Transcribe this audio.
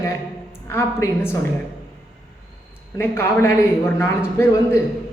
அப்படின்னு சொல்கிறார். உடனே காவலாளி ஒரு 4-5 பேர் வந்து